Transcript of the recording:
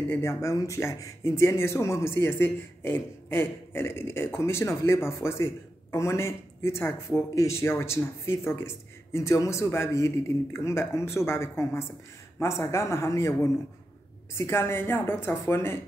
Aban ntua. Nti ɛneɛ sɛ wɔn ahu sɛ yɛsɛ Commission of Labour foɔ sɛ wɔn ne UTAG foɔ ɛrehyia ɔkyena 5th August, nti wɔn nso ba abɛyɛ dede no bi, wɔn nso ba abɛka wɔn asɛm. Masa, Ghana ha no yɛ wɔ no sika no ɛnyɛ adɔktafoɔ ne.